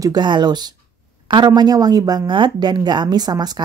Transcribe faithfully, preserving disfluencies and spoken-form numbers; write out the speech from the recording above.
Juga halus. Aromanya wangi banget dan gak amis sama sekali.